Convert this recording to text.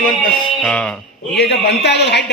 1 plus. हाँ। ये जब बनता है तो हाइट।